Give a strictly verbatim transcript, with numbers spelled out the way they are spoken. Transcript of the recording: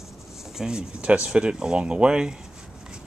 Okay, you can test fit it along the way.